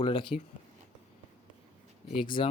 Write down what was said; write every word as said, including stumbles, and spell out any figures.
বলে রাখি, এক্সাম।